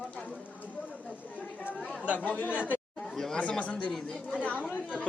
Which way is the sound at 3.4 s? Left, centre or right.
Left.